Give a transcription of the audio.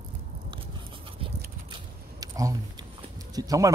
정말.